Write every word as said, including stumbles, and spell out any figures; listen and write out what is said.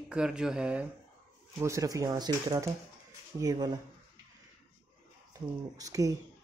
Sticker जो है वो सिर्फ यहाँ से उतरा था, ये वाला, तो उसकी।